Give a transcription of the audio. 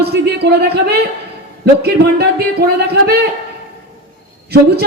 দিয়ে করে দেখাবে, লক্ষ্মীর ভান্ডার দিয়ে করে দেখাবে, সবুজ।